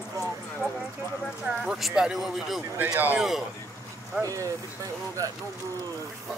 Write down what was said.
Work spot, what we do. They all. Yeah, bitch ain't got no good.